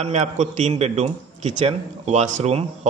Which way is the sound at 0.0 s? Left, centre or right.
Right.